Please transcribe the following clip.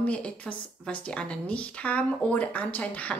Wir etwas, was die anderen nicht haben, oder anscheinend